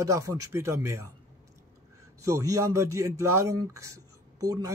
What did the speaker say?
Davon später mehr. So, hier haben wir die Entladungsboden.